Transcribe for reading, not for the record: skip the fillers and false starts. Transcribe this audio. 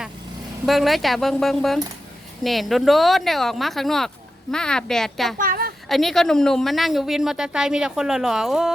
เบิ่งเลยจ้ะเบิ่งเบิ่งเบิ่ง นี่โดนๆได้ออกมาข้างนอก มาอาบแดดจ้ะ อันนี้ก็หนุ่มๆมานั่งอยู่วินมอเตอร์ไซค์มีแต่คนหล่อๆโอ้